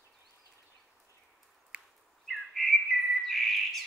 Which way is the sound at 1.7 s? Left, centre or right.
Centre.